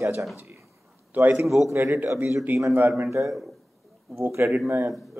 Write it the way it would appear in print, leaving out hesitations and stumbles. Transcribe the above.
Catch आनी चाहिए। तो I think वो क्रेडिट अभी जो टीम एनवायरनमेंट है वो क्रेडिट मैं